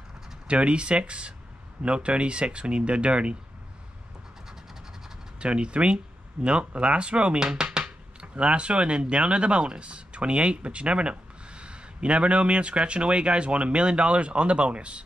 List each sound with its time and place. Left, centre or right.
0.5 s speech: right
5.4 s speech: right
7.6 s a sound: right
8.2 s speech: right